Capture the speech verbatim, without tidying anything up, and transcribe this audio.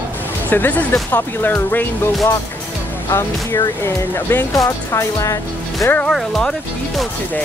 So this is the popular Rainbow Walk um, here in Bangkok, Thailand. There are a lot of people today.